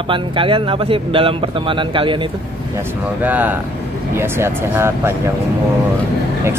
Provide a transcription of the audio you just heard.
Harapan kalian apa sih dalam pertemanan kalian itu? Ya semoga dia sehat-sehat, panjang umur.